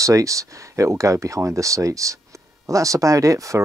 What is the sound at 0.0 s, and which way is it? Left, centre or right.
Speech, right.